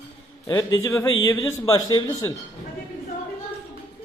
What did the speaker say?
Evet Necip Efe, yiyebilirsin, başlayabilirsin. Hadi hepinize afiyet olsun.